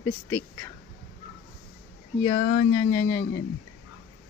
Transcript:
Stick. Yan, yan, yan, yan, yan.